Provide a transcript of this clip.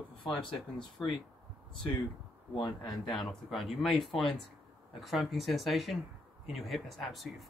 For 5 seconds, 3, 2, 1, and down off the ground. You may find a cramping sensation in your hip, that's absolutely